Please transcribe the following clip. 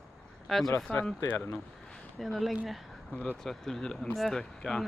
Ja, jag tror fan 130 är det nog. Det är nog längre. 130 mil en sträcka.